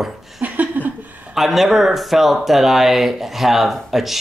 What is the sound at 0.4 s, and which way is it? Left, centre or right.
Laughter, right.